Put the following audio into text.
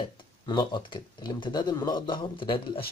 منقط كده. الامتداد المنقط ده هو امتداد الأشعة.